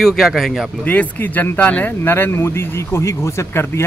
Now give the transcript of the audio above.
क्या कहेंगे आप लोग? देश की जनता ने नरेंद्र मोदी जी को ही घोषित कर दिया।